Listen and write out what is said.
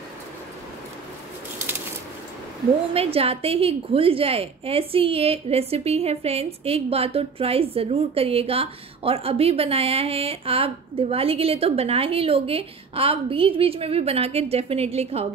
मुंह में जाते ही घुल जाए ऐसी ये रेसिपी है फ्रेंड्स, एक बार तो ट्राई ज़रूर करिएगा। और अभी बनाया है, आप दिवाली के लिए तो बना ही लोगे, आप बीच बीच में भी बना के डेफिनेटली खाओगे।